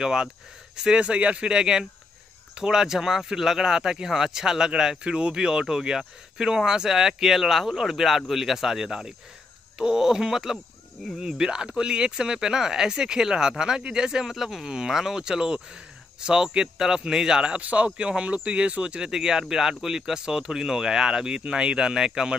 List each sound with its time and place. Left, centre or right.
0.0 s speech: centre